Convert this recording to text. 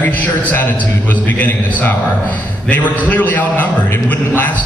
Shirt's attitude was beginning to sour. They were clearly outnumbered and wouldn't last.